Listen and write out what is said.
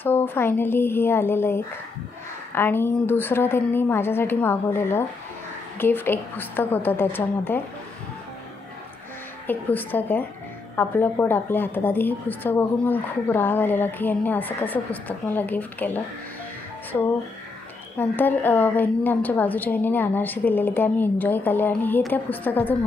So finally हे आलेलं एक आणि दुसरं त्यांनी माझ्यासाठी मागवलेलं गिफ्ट एक पुस्तक होतं. त्याच्यामध्ये एक पुस्तक आहे, आपलं पोट आपल्या हातात. आधी हे पुस्तक बघून मला खूप राग आलेला की यांनी असं कसं पुस्तक मला गिफ्ट केलं. सो नंतर वहिनीने, आमच्या बाजूच्या वहिनीने अनारसे दिलेले, ते आम्ही एन्जॉय केले आणि हे त्या पुस्तकाचं.